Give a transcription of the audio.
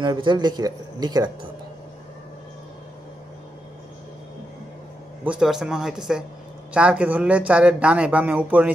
ভিতরে লিখে রাখতে হবে। বুঝতে পারছেন মনে হইতেছে? 4কে ধরলে 4-এর ডানে বামে উপর।